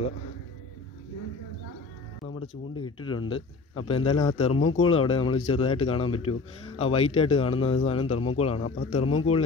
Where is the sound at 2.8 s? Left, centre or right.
Centre.